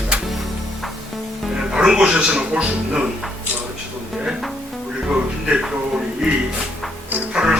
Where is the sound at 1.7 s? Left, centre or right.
Centre.